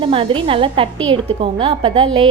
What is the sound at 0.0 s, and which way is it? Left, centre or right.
A woman's voice, right.